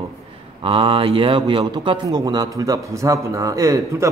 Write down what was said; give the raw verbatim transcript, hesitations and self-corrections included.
아, 얘하고 얘하고 똑같은 거구나. 둘 다 부사구나. 예, 둘 다.